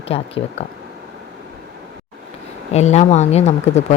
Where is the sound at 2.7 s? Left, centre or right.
Left.